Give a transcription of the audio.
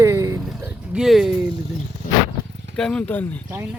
गेलं दाजी, गेलं ते. काय म्हणतो आणि? काय नाही.